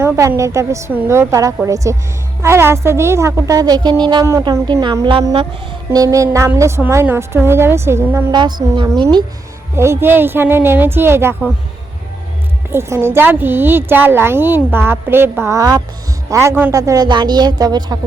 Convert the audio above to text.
প্যান্ডেলটা বেশ সুন্দর পাড়া করেছে। আর রাস্তা দিয়ে ঠাকুরটা দেখে নিলাম, মোটামুটি নামলাম না, নামলে সময় নষ্ট হয়ে যাবে, সেই জন্য আমরা নামিনি। এই যে এইখানে নেমেছি, এই দেখো এখানে যা ভিড়, যা লাইন, বাপ রে বাপ, 1 ঘন্টা ধরে দাঁড়িয়ে তবে ঠাকুর।